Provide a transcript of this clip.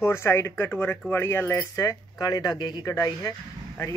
Four side cut work वाली या less है, काले धागे की कढ़ाई है। और।